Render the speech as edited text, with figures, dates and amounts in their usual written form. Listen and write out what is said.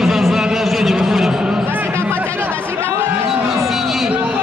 За ограждение выходим. На себя потяни, на себя. 1-2 синий.